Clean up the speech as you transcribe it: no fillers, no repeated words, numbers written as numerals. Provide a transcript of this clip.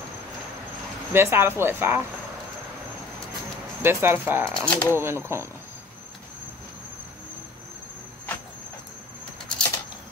Best out of what, 5? Best out of 5. I'm gonna go over in the corner.